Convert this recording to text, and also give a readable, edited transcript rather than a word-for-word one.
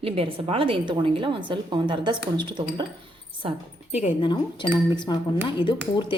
ಲಿಂಬೆ ರಸ ಭಾಳ ಏನು ತೊಗೊಳಂಗಿಲ್ಲ, ಒಂದು ಸ್ವಲ್ಪ ಒಂದು ಅರ್ಧ ಸ್ಪೂನಷ್ಟು ತೊಗೊಂಡ್ರೆ ಸಾಕು. ಈಗ ಇದನ್ನ ನಾವು ಚೆನ್ನಾಗಿ ಮಿಕ್ಸ್ ಮಾಡ್ಕೊಂಡ ಇದು ಪೂರ್ತಿ.